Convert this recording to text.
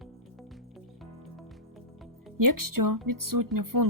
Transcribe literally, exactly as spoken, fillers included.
Якщо відсутню функцію